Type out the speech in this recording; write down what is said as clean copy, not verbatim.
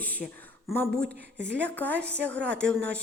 Мабуть, злякався грати в наші.